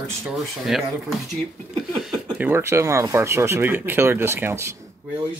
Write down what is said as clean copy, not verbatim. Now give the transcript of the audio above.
Store, so I got it pretty cheap. He works at an auto parts store, so we get killer discounts. We always